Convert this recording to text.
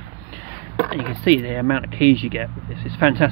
And you can see the amount of keys you get with this. It's fantastic.